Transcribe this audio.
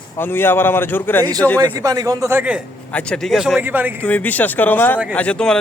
অনুই আবার আমার জোর করে নিতে যেতেছে। এই সময় কি পানি গন্ধ থাকে? এই আচ্ছা ঠিক আছে, সময় কি পানি তুমি বিশ্বাস করো না? নষ্ট থাকে? আচ্ছা তোমার।